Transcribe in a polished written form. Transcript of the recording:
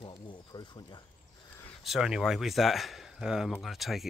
Quite waterproof, wouldn't you? So anyway, with that, I'm going to take it.